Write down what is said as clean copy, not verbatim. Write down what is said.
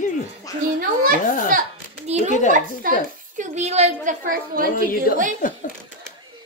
Do you know what? Yeah. Do you know what sucks to be like the first one to do it?